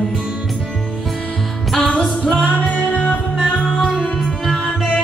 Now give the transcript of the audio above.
I was climbing up a mountain.